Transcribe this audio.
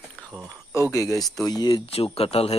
हाँ, okay guys, तो ये जो कटहल है।